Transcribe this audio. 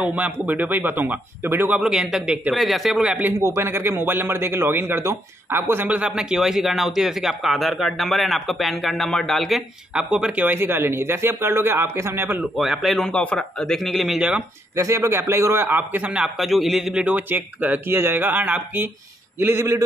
वो मैं आपको वीडियो पे ही बताऊंगा, तो वीडियो को आप लोग एंड तक देखते रहो। जैसे आप लोग एप्लीकेशन को ओपन करके मोबाइल नंबर देकर लॉगिन कर दो, आपको सिंपल से अपना केवाईसी करना होती है, जैसे कि आपका आधार card number and आपका pan card number डाल के आपको ऊपर केवाईसी कर लेनी है। जैसे आप कर लोगे आपके सामने यहाँ पर अप्लाई लोन का ऑफर देखने के लिए मिल जाएगा। जैसे आप लोग अप्लाई करोगे आपके सामने आपका जो एलिजिबिलिटी वो चेक किया जाएगा एंड आपकी एलिजिबिलिटी।